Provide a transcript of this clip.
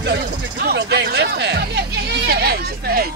No, you put me on game last time. Yeah. She said, hey.